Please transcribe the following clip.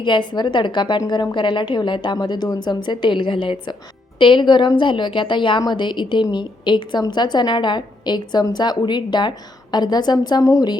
गॅसवर तडका पॅन गरम करायला ठेवला आहे, त्यामध्ये 2 चमचे तेल घालायचं. तेल गरम झालं की आता यामध्ये इथे मी 1 चमचा चणा डाळ, 1 चमचा उडीद डाळ, अर्धा चमचा मोहरी.